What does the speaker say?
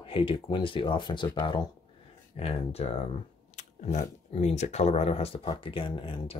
Hejduk wins the offensive battle, and that means that Colorado has the puck again, and